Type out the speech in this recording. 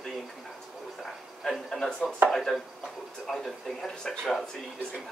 Incompatible with that. And that's not to say I don't think heterosexuality is compatible.